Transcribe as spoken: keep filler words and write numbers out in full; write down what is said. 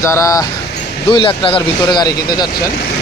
যারা দুই লাখ টাকার ভিতরে গাড়ি কিনতে যাচ্ছেন।